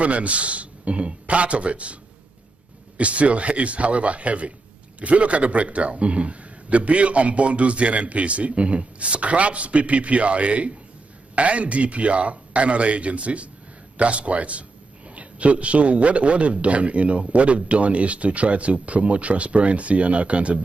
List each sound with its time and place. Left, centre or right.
0.0 s a man's voice: right
3.0 s a man's voice: right